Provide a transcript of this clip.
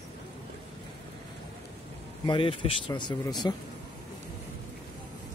Mariahilferstrasse burası.